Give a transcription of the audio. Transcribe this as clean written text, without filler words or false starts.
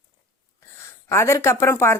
அதற்கப்புறம்.